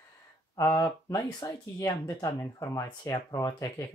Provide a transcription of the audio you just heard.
На її сайті є детальна інформація про те, як